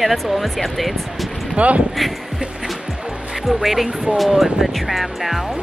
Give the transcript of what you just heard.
Yeah, that's all. Almost the updates. Huh? We're waiting for the tram now.